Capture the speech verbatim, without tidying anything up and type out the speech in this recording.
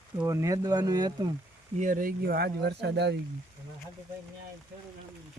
તો નેદવાનું હતું એ રહી ગયું, આજ વરસાદ આવી ગયો.